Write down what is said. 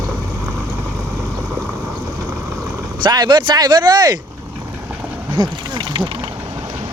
ใส่เบิดใส่เบิดเลย